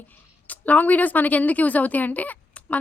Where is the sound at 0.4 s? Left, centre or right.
Left.